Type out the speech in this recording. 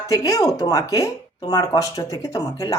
থেকে ও তোমাকে, তোমার কষ্ট থেকে তোমাকে।